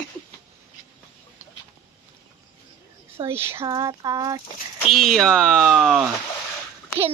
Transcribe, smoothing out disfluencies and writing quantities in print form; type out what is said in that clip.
6, 7, 8। ইয়া।